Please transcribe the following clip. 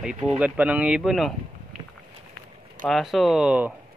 May pugad pa ng ibon, oh. Kaso,